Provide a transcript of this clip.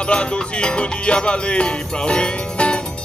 Doce que um dia valei pra alguém.